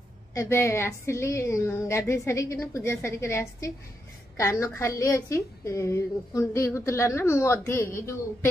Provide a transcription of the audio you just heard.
ଏବେ ଆସିଲି ଗାଧେଇ ସାରିକିନି, ପୂଜା ସାରିକିରି ଆସିଛି। କାନ ଖାଲି ଅଛି, କୁଣ୍ଡେଇ ହଉଥିଲା ନା, ମୁଁ ଅଧିକ ଏଇ ଯୋଉ।